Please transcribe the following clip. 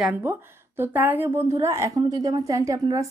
জানবো। তো তার আগে বন্ধুরা, এখনও যদি আমার চ্যানেলটি আপনারা